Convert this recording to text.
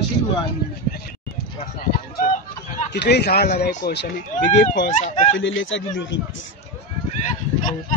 Ke tlo e dlala la e kosha ne be ke e phosa o feleletsa di-lyrics.